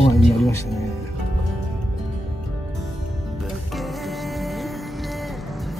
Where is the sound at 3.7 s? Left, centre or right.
Centre.